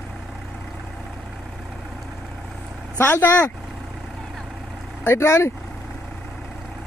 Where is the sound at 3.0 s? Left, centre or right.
Left.